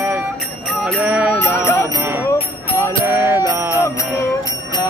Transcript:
Alelamo, alelamo.